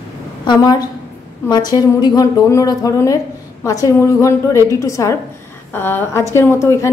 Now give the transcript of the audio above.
আমার মাছের মুড়িঘণ্ট, অন্য ধরনের মাছের মুড়িঘণ্ট ready to serve. আজকের মতো এখানে।